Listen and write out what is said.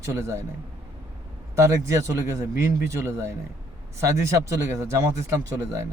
চলে যায় নাই। তারেক জিয়া চলে গেছে, বিএনপি চলে যায় নাই। সাইদি সাহেব চলে গেছে, জামাত ইসলাম চলে যায় নাই।